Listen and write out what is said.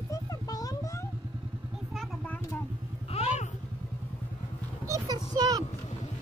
Is this abandoned? It's not abandoned. It's a shed.